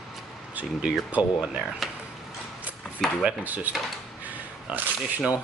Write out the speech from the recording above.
So you can do your pole on there. Feed your weapon system. Traditional.